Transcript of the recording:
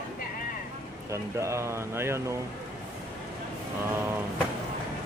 100. Ayan oh. Ah.